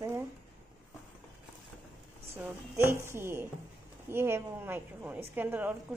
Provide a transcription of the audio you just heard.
है। सो देखिए, ये है वो माइक्रोफोन। इसके अंदर और कुछ।